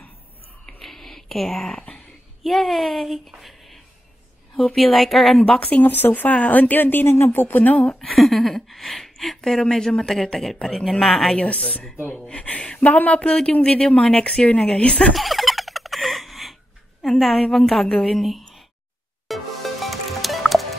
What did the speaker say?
Kaya, yay! Hope you like our unboxing of sofa. Unti-unti nang napupuno. Pero medyo matagal-tagal pa rin yan. Maayos. Baka ma-upload yung video mga next year na, guys. Ang dami pang gagawin eh.